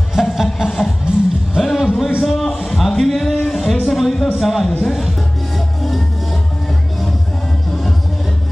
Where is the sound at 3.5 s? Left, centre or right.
Centre.